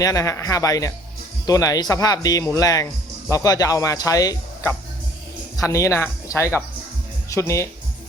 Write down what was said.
นี้นะฮะ5ใบเนี่ย ตัวไหนสภาพดีหมุนแรง เราก็จะเอามาใช้กับ คันนี้นะฮะใช้กับ ชุดนี้